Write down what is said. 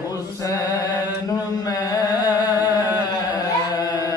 हुसैन मैं।